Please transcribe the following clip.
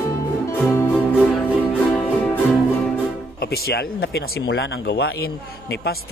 Opisyal na pinasimulan ang gawain ni Pastor.